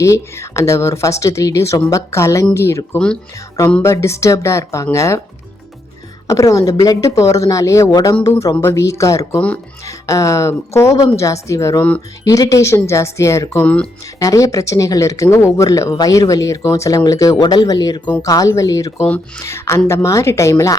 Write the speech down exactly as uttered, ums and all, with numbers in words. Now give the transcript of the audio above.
அந்த ஒரு first three days ரொம்ப கலங்கி இருக்கும், ரொம்ப டிஸ்டர்ப்டாக இருப்பாங்க. அப்புறம் அந்த பிளட்டு போகிறதுனாலேயே உடம்பும் ரொம்ப வீக்காக இருக்கும், கோபம் ஜாஸ்தி வரும், இரிட்டேஷன் ஜாஸ்தியாக இருக்கும், நிறைய பிரச்சனைகள் இருக்குங்க. ஒவ்வொரு வயிறு வலி இருக்கும், சிலவங்களுக்கு உடல் வலி இருக்கும், கால் வலி இருக்கும். அந்த மாதிரி டைமில்.